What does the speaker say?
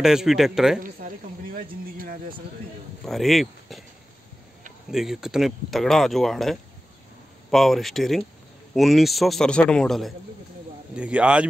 HP tractor है। अरे देखिए कितने तगड़ा जुगाड़ है, power steering, 1967 model है। देखिए आज।